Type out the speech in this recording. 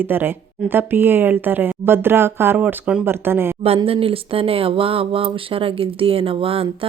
ಇದ್ದಾರೆ ಅಂತ PA ಹೇಳ್ತಾರೆ. ಭದ್ರಾ ಕಾರ್ ಓಡಿಸ್ಕೊಂಡ್ ಬರ್ತಾನೆ. ಬಂದು ನಿಲ್ಲಿಸ್ತಾನೆ. ಅವ್ವ ಅವ್ವ ಹುಷಾರಾಗಿದ್ದೀಯೇನವ್ವ ಅಂತ.